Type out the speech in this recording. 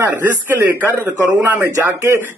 Risk लेकर corona में जाके।